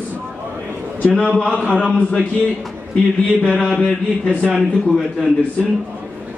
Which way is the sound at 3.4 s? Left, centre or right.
Centre.